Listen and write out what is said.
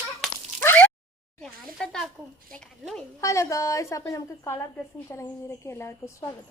ഞാനിപ്പോ താക്കും കണ്ണു. Hello guys, അപ്പോൾ നമുക്ക് കളർ ഗസ്സിങ് ചലഞ്ചിലേക്ക് എല്ലാവർക്കും സ്വാഗതം.